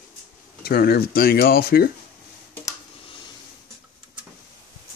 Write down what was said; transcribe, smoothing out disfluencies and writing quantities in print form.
Turn everything off here.